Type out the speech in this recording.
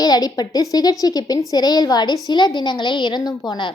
அடிபட்டு சிகிச்சைக்கு பின் சிறையில் வாடி சில தினங்களில் இறந்தும் போனார்.